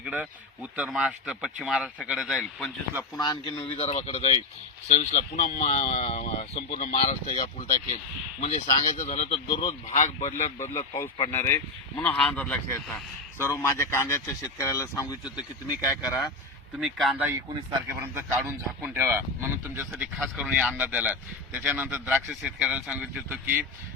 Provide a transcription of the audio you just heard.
इकडं उत्तर महाराष्ट्र, पश्चिम महाराष्ट्राकडे जाईल. 25ला पुन्हा आणखीन विदर्भाकडे जाईल. 26ला पुन्हा संपूर्ण महाराष्ट्र या फुल टाकेल. म्हणजे सांगायचं झालं तर दररोज भाग बदलत बदलत पाऊस पडणार आहे, म्हणून हा अंदाज लक्षात घ्यायचा. सर्व माझ्या कांद्याच्या शेतकऱ्याला सांगू इच्छितो की तुम्ही काय करा, तुम्ही कांदा 19 तारखेपर्यंत काढून झाकून ठेवा, म्हणून तुमच्यासाठी खास करून हे अंदाज द्यायला. त्याच्यानंतर द्राक्ष शेतकऱ्याला सांगू इच्छितो की.